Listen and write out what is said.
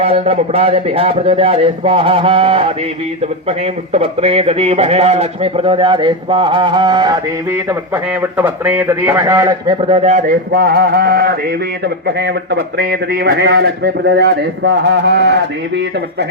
ముప్రాదిభ్యః ప్రచోదయాదే స్వాహా. దేవీ చ విద్మహే విష్ణుపత్నే చ ధీమహి. లక్ష్మీ ప్రచోదయాదే స్వాహా. దేవీ చ విద్మహే విష్ణుపత్నే చ ధీమహి. లక్ష్మీ ప్రచోదయాదే స్వాహా. దేవీ చ విద్మహే విష్ణుపత్నే చ ధీమహి. లక్ష్మీ ప్రచోదయాదే స్వాహా. దేవీ చ విద్మహే.